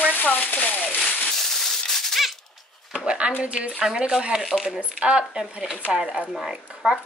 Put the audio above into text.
Work haul today. What I'm gonna do is I'm gonna go ahead and open this up and put it inside of my crock.